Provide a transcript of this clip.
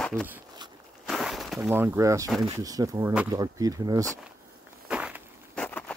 That long grass, maybe she's sniffing where another dog peed, who knows.